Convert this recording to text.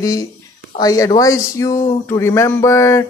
I advise you to remember.